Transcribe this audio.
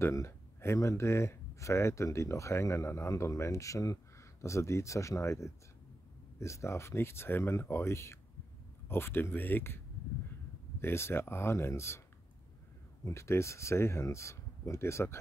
Hemmende Fäden, die noch hängen an anderen Menschen, dass er die zerschneidet. Es darf nichts hemmen euch auf dem Weg des Erahnens und des Sehens und des Erkennens.